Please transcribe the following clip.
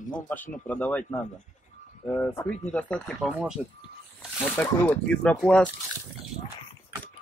Но машину продавать надо. Скрыть недостатки поможет вот такой вот вибропласт.